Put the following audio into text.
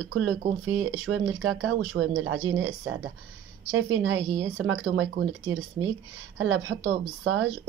كله يكون فيه شوي من الكاكاو وشوي من العجينة السادة. شايفين هاي هي سماكته ما يكون كتير سميك. هلا بحطه بالصاج.